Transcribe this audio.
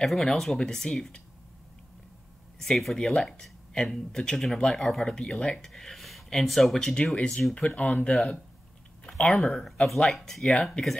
Everyone else will be deceived, save for the elect. And the children of light are part of the elect. And so what you do is you put on the armor of light, yeah? Because